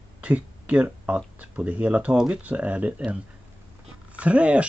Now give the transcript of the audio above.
Tycker att på det hela taget så är det en fräsch.